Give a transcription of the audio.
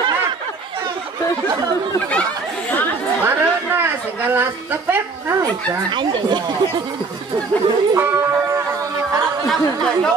Warna segala tepet nah itu. Anjay.